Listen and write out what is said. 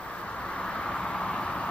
(no speech)